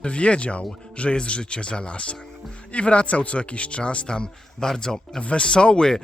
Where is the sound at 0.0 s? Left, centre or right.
Left.